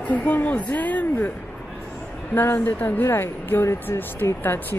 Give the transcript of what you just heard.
ここも全部並んでたぐらい行列していたチー